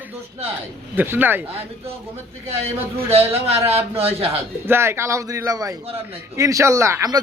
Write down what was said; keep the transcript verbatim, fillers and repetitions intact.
দোষ নাই। দোষ নাই। আমি তো ঘুমের থেকে এইমাত্র উঠে এলাম, আর আপনি এসে হাজির। যাই, আলহামদুলিল্লাহ ভাই। করার নাই তো। ইনশাল্লাহ আমরা।